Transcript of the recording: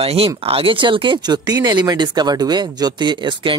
वहीं आगे चल के जो 3 एलिमेंट डिस्कवर्ड हुए, जो